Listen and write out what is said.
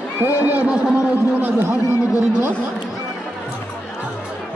तयारी अवस्थामा रहिदिनु लागि हार्दिक अनुरोध गरिन्छ।